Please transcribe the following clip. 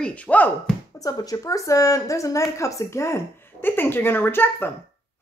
Reach. Whoa, what's up with your person? There's a Knight of Cups again. They think you're going to reject them.